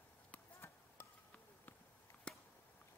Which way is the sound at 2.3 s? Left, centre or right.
Centre.